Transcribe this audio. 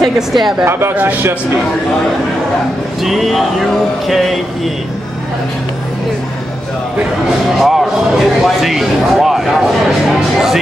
Take a stab at How about it. Right? Krzyzewski? D-U-K-E. R Z Y Z.